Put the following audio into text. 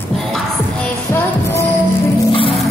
Let's say fuck everything.